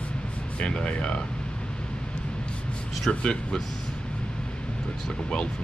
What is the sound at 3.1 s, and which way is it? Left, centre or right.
Speech, left.